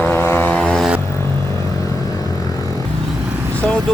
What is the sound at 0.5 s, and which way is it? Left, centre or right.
Vehicle, centre.